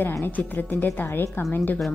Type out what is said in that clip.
ചിത്രത്തിന്റെ താഴെ കമന്റുകളും.